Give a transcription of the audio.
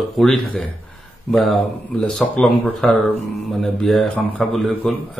কৰি থাকে, বা বোলে চকলং প্ৰথাৰ মানে বিয়া এখন খাবলৈ গ'ল।